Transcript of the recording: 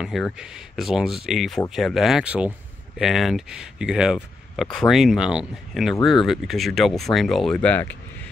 Here, as long as it's 84 cab to axle, and you could have a crane mount in the rear of it because you're double framed all the way back.